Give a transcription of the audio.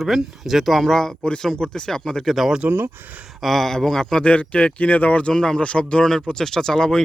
করবেন, যেহেতু আমরা পরিশ্রম করতেছি আপনাদেরকে দেওয়ার জন্য এবং আপনাদেরকে কিনে দেওয়ার জন্য আমরা সব ধরনের প্রচেষ্টা চালাবো।